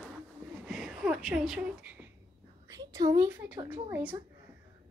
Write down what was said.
Watch right. Okay, tell me if I touch the laser.